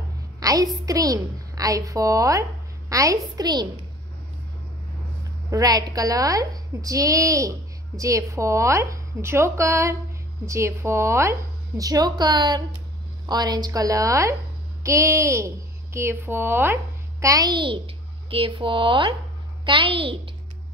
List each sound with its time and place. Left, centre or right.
0.4 s a sound: centre
0.8 s a woman's voice: centre
5.5 s a woman's voice: centre